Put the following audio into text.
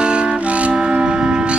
(no speech)